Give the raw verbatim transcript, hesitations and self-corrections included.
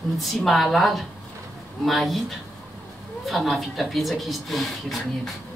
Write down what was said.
No tsy mahalala mahita fa nahavita betsaka izy teo amin'ny firenena.